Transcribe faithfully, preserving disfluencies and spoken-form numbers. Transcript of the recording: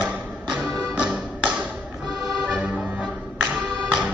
(no speech)